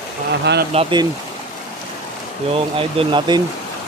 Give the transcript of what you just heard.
Hanap natin yung idol natin.